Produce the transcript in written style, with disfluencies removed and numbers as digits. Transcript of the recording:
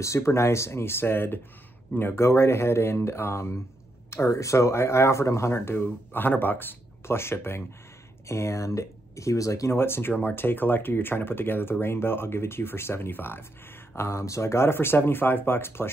Super nice. And he said, you know, go right ahead and, so I offered him 100 to $100 plus shipping. And he was like, you know what, since you're a Marte collector, you're trying to put together the rainbow, I'll give it to you for 75. So I got it for 75 bucks plus